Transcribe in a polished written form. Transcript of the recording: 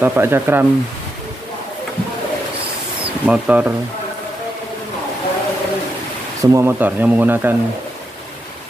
Tapak cakram motor, semua motor yang menggunakan.